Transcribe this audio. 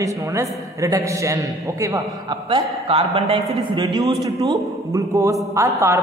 Is known as reduction. ஓகேவா? அப்போ carbon dioxide is reduced to glucose or carbon.